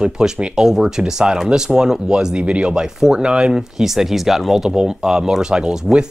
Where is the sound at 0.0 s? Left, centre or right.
Centre.